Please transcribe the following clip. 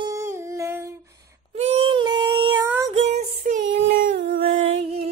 விலையாக சிலுவையில்.